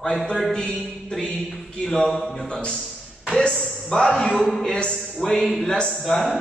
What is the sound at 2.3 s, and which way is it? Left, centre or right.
Speech, left.